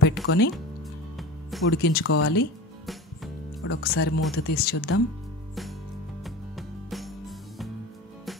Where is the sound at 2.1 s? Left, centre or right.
Left.